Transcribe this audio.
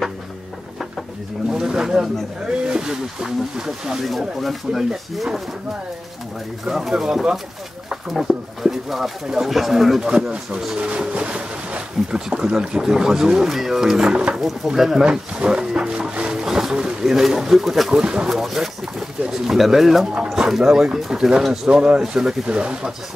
Les éléments de parce que ça, c'est un des gros problèmes qu'on a eu ici. On va aller voir. Comment ça? On va aller voir après là-haut. C'est une autre caudale, ça aussi. Une petite caudale qui était écrasée. Mais le gros problème Batman. Ouais. Et il y en a deux côte à côte. La belle là? Celle-là, ouais, qui était là à l'instant, là, et celle-là qui était là.